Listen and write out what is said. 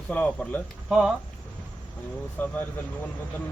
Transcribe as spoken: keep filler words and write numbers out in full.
ऊसाला वापरलं हा. आणि ऊसाचा रिझल्ट बघून बद्दल.